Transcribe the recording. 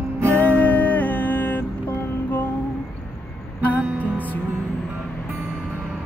Te pongo atención.